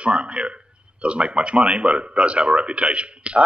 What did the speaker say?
Firm here. Doesn't make much money, but it does have a reputation.